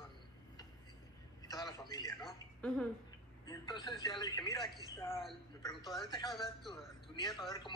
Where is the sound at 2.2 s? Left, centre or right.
Centre.